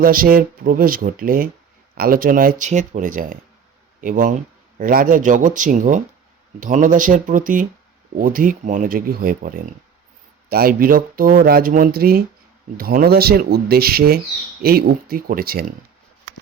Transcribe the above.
ধনদাসের প্রবেশ ঘটলে আলোচনায় ছেদ পড়ে যায় এবং রাজা জগৎ সিংহ ধনদাসের প্রতি অধিক মনোযোগী হয়ে পড়েন। তাই বিরক্ত রাজমন্ত্রী ধনদাসের উদ্দেশ্যে এই উক্তি করেছেন।